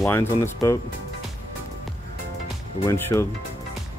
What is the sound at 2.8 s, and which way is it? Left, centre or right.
Speech, centre.